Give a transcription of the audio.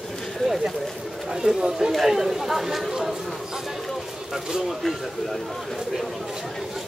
怖いね、これ。子供 T シャツがありますよ。